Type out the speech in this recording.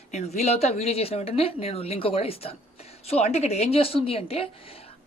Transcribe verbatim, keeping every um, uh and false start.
నేను వీలవుతా వీడియో చేసిన వెంటనే నేను లింక్ కూడా ఇస్తాను. సో అంటే ఇక్కడ ఏం చేస్తుంది అంటే